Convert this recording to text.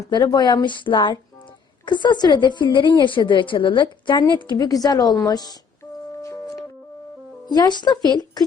Boyamışlar. Kısa sürede fillerin yaşadığı çalılık cennet gibi güzel olmuş. Yaşlı fil.